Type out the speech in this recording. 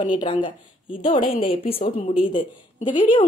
பண்ணிடுறாங்க. இதோட இந்த எபிசோட் முடியுது. இந்த வீடியோ.